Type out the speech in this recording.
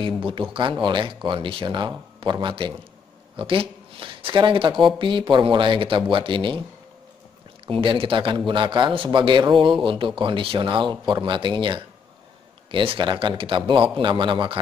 Dibutuhkan oleh conditional formatting. Oke, sekarang kita copy formula yang kita buat ini. Kemudian kita akan gunakan sebagai rule untuk conditional formattingnya. Oke, sekarang akan kita blok nama-nama.